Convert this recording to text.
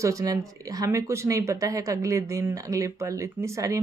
सोचना, हमें कुछ नहीं पता है कि अगले दिन, अगले पल, इतनी सारी।